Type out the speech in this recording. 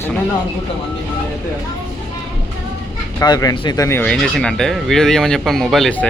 కాదు ఫ్రెండ్స్, ఇతన్ని ఏం చేసిండంటే వీడియో తీయమని చెప్పని మొబైల్ ఇస్తే.